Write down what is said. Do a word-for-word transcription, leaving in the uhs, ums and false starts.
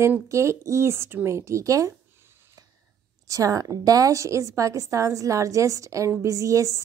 Sindh के east में, ठीक है। अच्छा, dash is Pakistan largest and busiest।